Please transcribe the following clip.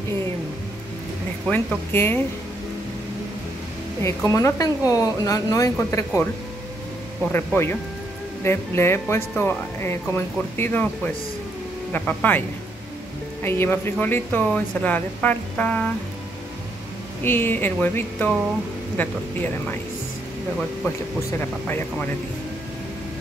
Les cuento que como no encontré col o repollo, le he puesto como encurtido pues la papaya. Ahí lleva frijolito, ensalada de palta y el huevito, la tortilla de maíz. Luego pues le puse la papaya como les dije.